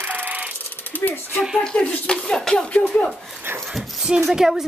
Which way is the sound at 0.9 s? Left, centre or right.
Left.